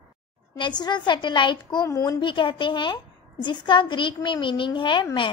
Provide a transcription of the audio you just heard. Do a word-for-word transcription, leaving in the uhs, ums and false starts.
Natural satellite को moon भी कहते हैं, जिसका ग्रीक में मीनिंग है मैन।